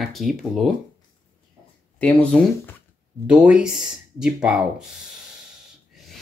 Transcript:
Aqui, pulou. Temos um 2 de paus.